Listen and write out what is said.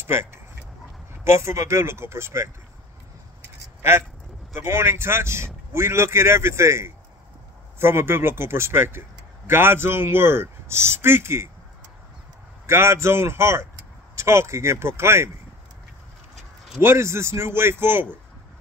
Perspective, but from a biblical perspective. At the Morning Touch, we look at everything from a biblical perspective. God's own word, speaking God's own heart, talking and proclaiming. What is this new way forward?